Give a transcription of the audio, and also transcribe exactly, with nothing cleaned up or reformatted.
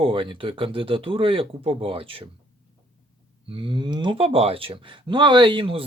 Тою кандидатурою, яку побачимо. Ну, побачимо. Ну, але Інгус.